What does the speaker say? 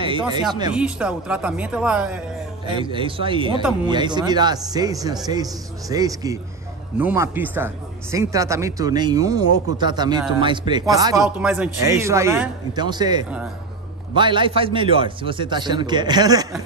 Então, assim, a pista, o tratamento, ela é isso aí. Conta muito. E aí você virar 6, 6, 6, que numa pista sem tratamento nenhum ou com tratamento mais precário. Com asfalto mais antigo, é isso aí. Né? Então você vai lá e faz melhor, se você tá achando que é.